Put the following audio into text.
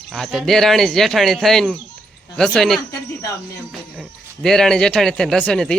હા, તો દેરાણી જેઠાણી થઈને રસોઈની કરી દીધા અમને એમ કરીને. દેરાણી જેઠાણી થઈને રસોઈની.